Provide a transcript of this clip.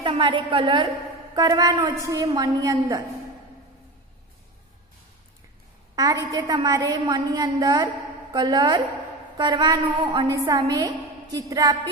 તમારે કલર કરવાનો છે મની અંદર. આ રીતે તમારે મની અંદર કલર કરવાનો અને સામે ચિત્ર આપ્યું.